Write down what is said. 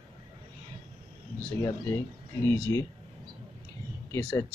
जैसे कि आप देख लीजिए कैसे।